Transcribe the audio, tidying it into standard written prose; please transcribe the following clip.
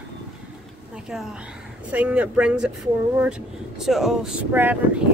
Like a thing that brings it forward so it'll spread in here.